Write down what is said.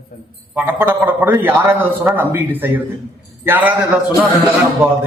படப்பட படப்பட யாராவது எதாவது சொன்னா நம்பிக்கிட்டு செய்யறது, யாராவது ஏதாவது சொன்னா அது பிரகாரம் போறது.